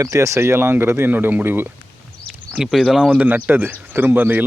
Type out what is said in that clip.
நேர்த்தியாக செய்யலாங்கிறது என்னுடைய முடிவு. இப்போ இதெல்லாம் வந்து நட்டது, திரும்ப அந்த.